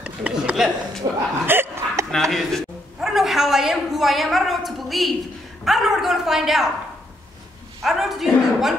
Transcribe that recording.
And she left. Now here's the I don't know how I am, who I am. I don't know what to believe. I don't know where to go to find out. I don't know what to do with the one.